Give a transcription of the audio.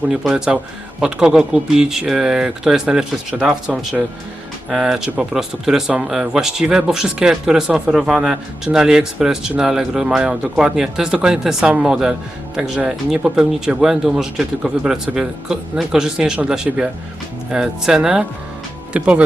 Ogólnie polecał, od kogo kupić, kto jest najlepszym sprzedawcą, czy po prostu które są właściwe, bo wszystkie, które są oferowane, czy na AliExpress, czy na Allegro, mają dokładnie, to jest dokładnie ten sam model, także nie popełnicie błędu, możecie tylko wybrać sobie najkorzystniejszą dla siebie cenę. Typowe.